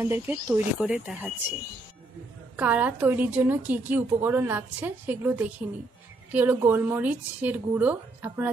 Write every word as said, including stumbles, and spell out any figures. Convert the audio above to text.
আপনাদেরকে তৈরি করে দেখাচ্ছি। কাড়া তৈরির জন্য কি কি উপকরণ লাগছে সেগুলো দেখে নিই। এটি হলো গোলমরিচের গুঁড়ো, আপনারা।